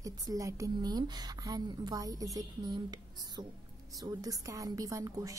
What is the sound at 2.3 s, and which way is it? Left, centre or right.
A woman's voice, right.